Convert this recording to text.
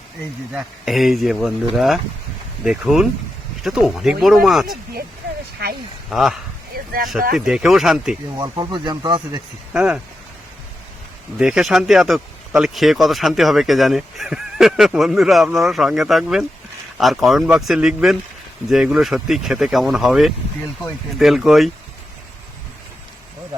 এই যে দেখ। এই যে বন্ধুরা দেখুন, এটা তো অনেক বড় মাছ। আহ, সত্যি দেখেও শান্তি। অল্প অল্প জ্যান্ত আছে দেখছি। হ্যাঁ, দেখে শান্তি এত, তাহলে খেয়ে কত শান্তি হবে কে জানে। বন্ধুরা আপনারা সঙ্গে থাকবেন আর কমেন্ট বক্সে লিখবেন যে এগুলো সত্যি খেতে কেমন হবে। তেল কই? তেল কই?